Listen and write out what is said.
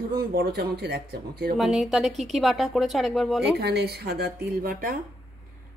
ধরুন বড় চামচের এক চামচ এরকম। মানে তাহলে কি কি বাটা করেছো আরেকবার বলো। এখানে সাদা তিল বাটা,